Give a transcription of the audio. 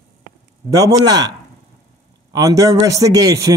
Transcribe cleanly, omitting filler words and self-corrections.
Double lot. Under investigation.